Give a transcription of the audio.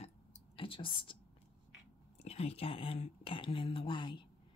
are just, you know, getting in the way.